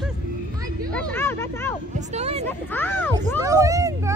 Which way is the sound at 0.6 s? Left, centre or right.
Centre.